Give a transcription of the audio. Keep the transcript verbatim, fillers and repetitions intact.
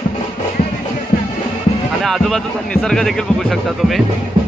आणि आजूबाजूचा निसर्ग देखील बघू शकता तुम्ही.